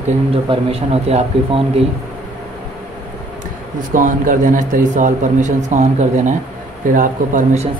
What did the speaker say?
जो परमिशन होती है आपकी फ़ोन की, उसको ऑन कर देना। इस तरीके से ऑल परमिशंस को ऑन कर देना है। फिर आपको परमिशंस।